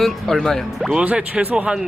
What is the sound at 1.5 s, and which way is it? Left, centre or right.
Speech, centre.